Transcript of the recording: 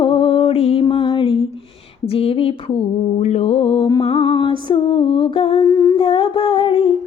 થોડી મળી, જેવી ફૂલોમાં સુગંધ ભળી.